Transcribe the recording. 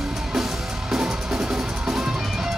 (no speech)